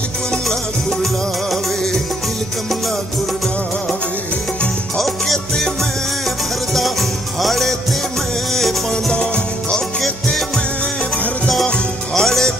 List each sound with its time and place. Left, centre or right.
0.3 s music: centre
4.9 s music: centre
9.1 s music: centre
12.1 s music: centre